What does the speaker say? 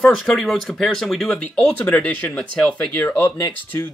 First Cody Rhodes comparison, we do have the Ultimate Edition Mattel figure up next to